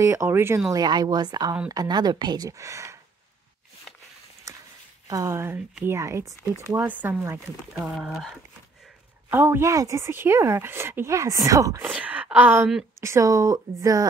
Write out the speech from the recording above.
Originally, I was on another page. Yeah, it was some like oh yeah, it's here. Yeah, so the